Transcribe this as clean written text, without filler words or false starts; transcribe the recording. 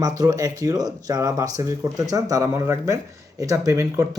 মাত্র 1 ইউরো। যারা birth certificate করতে চান তারা মনে রাখবেন এটা পেমেন্ট করতে।